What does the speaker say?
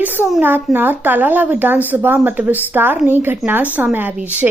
સોમનાથના તાલાલા વિધાનસભા મતવિસ્તારની ઘટના સામે આવી છે.